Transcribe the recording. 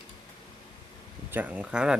Tình trạng khá là.